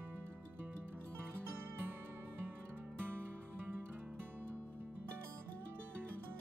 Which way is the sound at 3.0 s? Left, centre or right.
Right.